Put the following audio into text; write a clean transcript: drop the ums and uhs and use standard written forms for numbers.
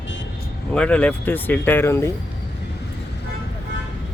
ముంగట left సిల్ tyre ఉంది.